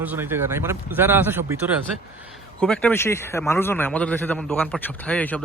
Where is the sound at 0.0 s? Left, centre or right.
Centre.